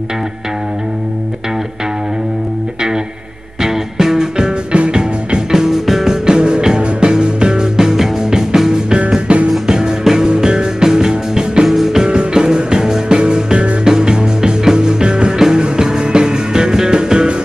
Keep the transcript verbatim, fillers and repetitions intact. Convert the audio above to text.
(no speech)